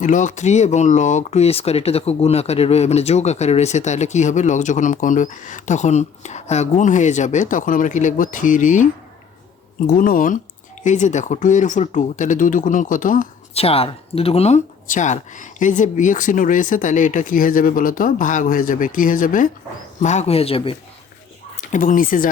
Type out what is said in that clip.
Log three এবং log two square, এটা দেখো গুণ আকারে রয়ে, মানে যোগ আকারে রয়েছে। তাহলে কী হবে? লগ যখন তখন গুণ হয়ে যাবে। তখন আমরা কি লিখবো? থ্রি গুণন, এই যে দেখো, টু এর উপর টু, তাহলে দু দুগুণ কত? চার। দু দুগুণ চার। এই যে বিয়োগ চিহ্ন রয়েছে, তাহলে এটা কি হয়ে যাবে বলো তো? ভাগ হয়ে যাবে। কি হয়ে যাবে? ভাগ হয়ে যাবে। এবং নিচে যা